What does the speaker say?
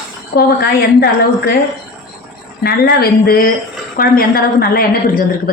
கோவக்காய் எந்த அளவுக்கு நல்லா வெந்து குழம்பு எந்த அளவுக்கு நல்லா எண்ணெய் பிரிஞ்சு வந்திருக்கு.